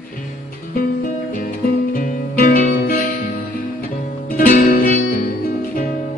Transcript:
(no speech)